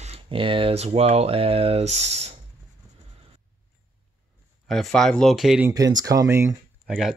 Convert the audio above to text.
as well as I have 5 locating pins coming. I got